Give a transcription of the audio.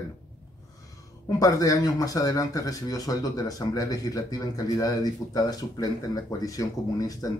Un par de años más adelante recibió sueldos de la Asamblea Legislativa en calidad de diputada suplente en la coalición comunista en